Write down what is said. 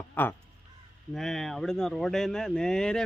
അവിടുന്ന് റോഡിൽ നിന്ന് നേരെ.